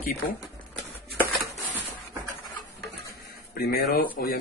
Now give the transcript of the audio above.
Equipo. Primero, obviamente,